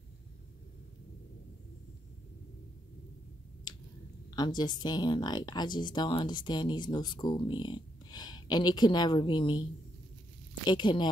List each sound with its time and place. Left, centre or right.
4.4 s speech: centre